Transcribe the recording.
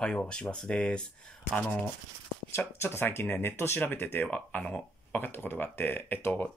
はよう、しばすです。ちょっと最近ね、ネット調べてて、分かったことがあって、